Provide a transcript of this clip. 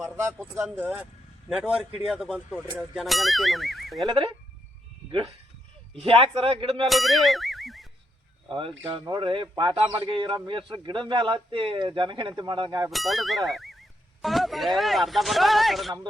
ಮರದಾಗ ಕುತ್ಕಂದು network ಹಿಡಿಯೋದು ಬಂತು ನೋಡ್ರಿ ಜನಗಣತಿ ನಮ್ದು. ಎಲ್ಲದ್ರಿ ಗಿಡ? ಯಾಕೆ ಸರ ಗಿಡದ ಮೇಲೆ ಹೋಗಿರಿ? ನೋಡ್ರಿ, ಪಾಠ ಮಾಡ್ಗೆ ಇರೋ ಮೇಷ್ಟ್ರು ಗಿಡದ ಮೇಲೆ ಹತ್ತಿ ಜನಗಣತಿ ಮಾಡಂಗ ಆಗ್ಬಿಡ್ತಲ್ರಿ ಸರ. ಏ, ಅರ್ಧ ಬರ್ಧ ಸರ್ ನಮ್ದು.